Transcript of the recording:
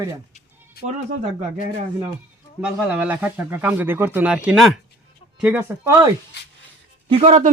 অরুণাচল থাকবা গেহরা না মাল ফালা ফালা খাই থাকবা, কাম যদি করতো না আর কি না। ঠিক আছে, ওই কি করো তুমি?